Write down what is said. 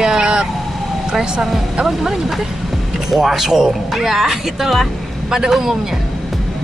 Croissant, apa gimana nyebutnya? Croissant. Ya, itulah pada umumnya.